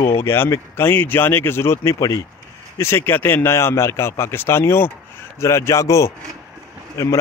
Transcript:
हो गया, हमें कहीं जाने की ज़रूरत नहीं पड़ी। इसे कहते हैं नया अमेरिका। पाकिस्तानियों ज़रा जागो।